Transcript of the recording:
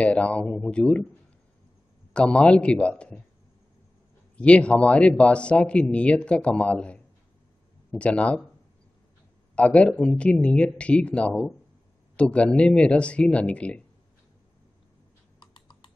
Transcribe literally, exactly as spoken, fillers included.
कह रहा हूँ हुज़ूर, कमाल की बात है। ये हमारे बादशाह की नीयत का कमाल है। जनाब, अगर उनकी नीयत ठीक न हो तो गन्ने में रस ही न निकले।